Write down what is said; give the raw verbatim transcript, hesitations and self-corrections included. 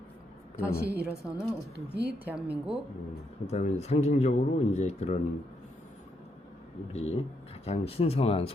다시 일어서는 오뚜기 대한민국. 음, 그다음에 상징적으로 이제 그런 우리 가장 신성한.